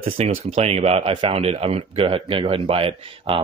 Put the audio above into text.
This thing was complaining about. I found it. I'm gonna go ahead and buy it.